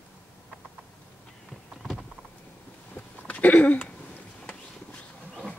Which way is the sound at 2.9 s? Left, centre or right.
Left.